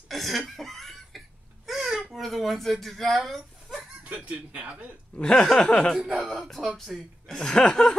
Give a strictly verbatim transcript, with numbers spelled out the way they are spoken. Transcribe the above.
We're the ones that didn't have it. That didn't have it? That didn't have epilepsy.